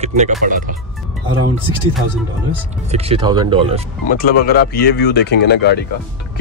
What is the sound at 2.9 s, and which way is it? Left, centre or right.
Speech, centre.